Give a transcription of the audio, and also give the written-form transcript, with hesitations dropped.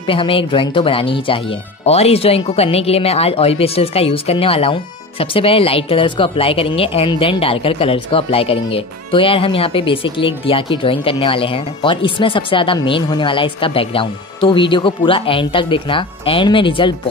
पे हमें एक ड्राइंग तो बनानी ही चाहिए और इस ड्राइंग को करने के लिए मैं आज ऑयल पेस्टल्स का यूज करने वाला हूँ। सबसे पहले लाइट कलर्स को अप्लाई करेंगे and then darker colours को अप्लाई करेंगे। तो यार हम यहाँ पे बेसिकली एक दिया की ड्राइंग करने वाले हैं और इसमें सबसे ज्यादा मेन होने वाला है इसका बैकग्राउंड। तो वीडियो को पूरा एंड तक देखना, एंड में रिजल्ट।